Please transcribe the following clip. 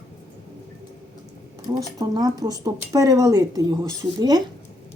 Просто-напросто перевалити його сюди.